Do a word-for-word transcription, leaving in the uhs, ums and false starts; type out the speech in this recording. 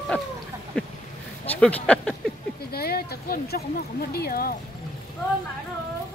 Chú kia. Thì đấy, chắc con cho không mà không đi à.